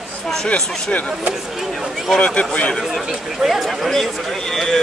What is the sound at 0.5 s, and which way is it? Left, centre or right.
Speech, centre.